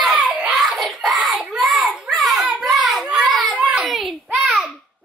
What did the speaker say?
Red, red, red, red, red, red, red, red.